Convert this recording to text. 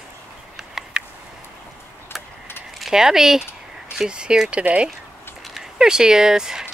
Tabby, she's here today. Here she is.